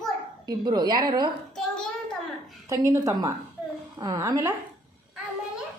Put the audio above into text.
ಇಬ್ಬರು. ಯಾರ್ಯಾರು? ತಂಗಿನೂ ತಮ್ಮ. ತಂಗಿನೂ ತಮ್ಮ. ಹಾಂ, ಆಮೇಲೆ? ಆಮೇಲೆ.